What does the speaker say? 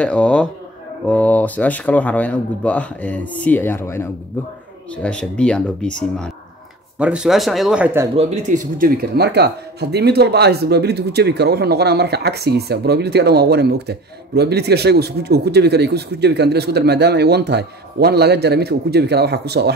Oo su-aasha kale waxaan rabaa inaan u gudbo ah C ayaan rabaa inaan u gudbo. Su-aasha B aan dhaho, B C maahan. Marka su-aashan iyadu waxay tahay probability aysan ku jabi karin. Marka haddii mid walba ah haysto probability ku jabi karo, wuxuu noqonaya marka cagsigiisa. Probability dhan waa one, ma ogtahay? Probability shayga uu ku jabi karo iyo ku jabi karin isku dar, maadaama ay one tahay, one laga jaray midka uu ku jabi karaa waxaa kusoo.